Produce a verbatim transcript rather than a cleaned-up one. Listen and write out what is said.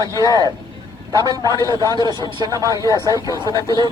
ஆகிய தமிழ் மாநில காங்கிரசின் சின்னமாகிய சைக்கிள் சின்னத்திலே.